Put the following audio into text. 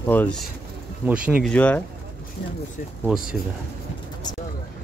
Ҳозир. Мошини куҷоа? Восида.